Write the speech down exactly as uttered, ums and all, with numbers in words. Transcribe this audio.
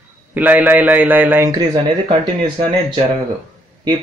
ఇలా ఇలా ఇలా ఇలా ఇలా ఇంక్రీజ్ అనేది కంటిన్యూస్గానే జరగదు. ఈ.